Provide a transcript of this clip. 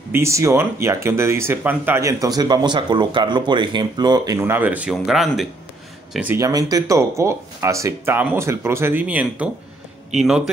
Visión y aquí donde dice pantalla, entonces vamos a colocarlo, por ejemplo, en una versión grande. Sencillamente toco, aceptamos el procedimiento y note.